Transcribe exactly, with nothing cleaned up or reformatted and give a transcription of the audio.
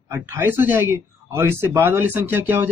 अट्ठाईस हो जाएगी। और इससे बाद वाली संख्या क्या हो जाएगी?